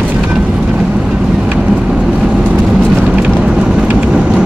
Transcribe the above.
(no speech)